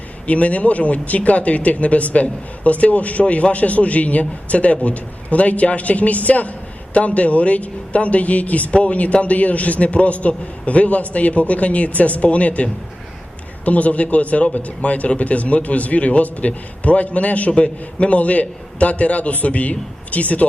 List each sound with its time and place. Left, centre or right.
0.3 s speech: left
13.7 s speech: left